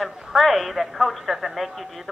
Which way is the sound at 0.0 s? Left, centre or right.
Centre.